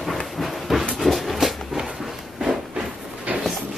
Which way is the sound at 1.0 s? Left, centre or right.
Centre.